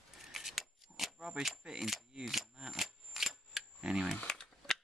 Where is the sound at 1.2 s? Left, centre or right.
Centre.